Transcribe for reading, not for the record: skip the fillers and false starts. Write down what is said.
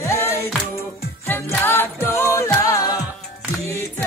חמלה גדולה.